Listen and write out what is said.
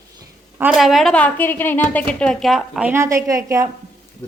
ആ റവയുടെ ബാക്കി ഇരിക്കണ ഇതിനകത്തേക്ക് ഇട്ട് വെക്കാം, അതിനകത്തേക്ക് വെക്കാം.